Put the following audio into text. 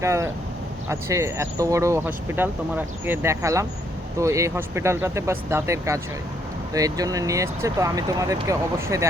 আছে এত বড় হসপিটাল, তোমাকে দেখালাম। তো এই হসপিটালটাতে বাস দাঁতের কাজ হয়, তো এর জন্য নিয়ে এসছে। তো আমি তোমাদেরকে অবশ্যই।